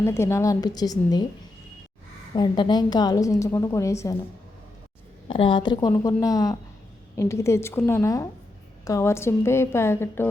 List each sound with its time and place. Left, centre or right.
0.0 s a woman's voice: centre
2.3 s a woman's voice: centre
5.3 s a woman's voice: centre